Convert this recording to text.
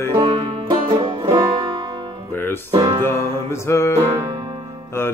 Where seldom is heard.